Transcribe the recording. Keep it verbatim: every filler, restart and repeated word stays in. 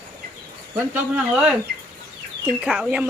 ฝนตกพี่น้องเอ้ย กินข้าวยาม